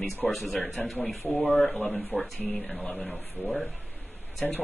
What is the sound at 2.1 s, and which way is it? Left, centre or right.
Speech, left.